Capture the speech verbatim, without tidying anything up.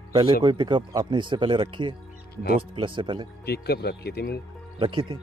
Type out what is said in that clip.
पहले कोई पिकअप आपने इससे पहले रखी है? दोस्त प्लस से पहले पिकअप रखी थी मैंने। रखी थी?